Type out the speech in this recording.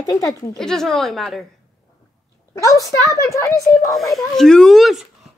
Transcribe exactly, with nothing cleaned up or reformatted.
I think that's weakened. It doesn't really matter. No, stop! I'm trying to save all my power. Use.